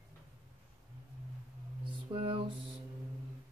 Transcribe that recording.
Swirls.